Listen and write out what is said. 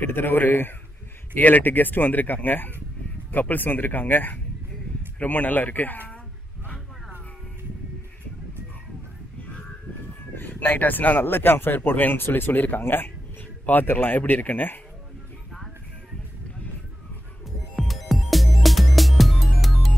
கிட்டத்தட்ட ஒரு 7-8 கெஸ்ட் வந்திருக்காங்க, கப்புள்ஸ் வந்திருக்காங்க. ரொம்ப நல்லா இருக்கு. நைட் ஆச்சுன்னா நல்ல கேம்ப் ஃபயர் போடுவேன்னு சொல்லியிருக்காங்க. பார்த்துடலாம் எப்படி இருக்குன்னு.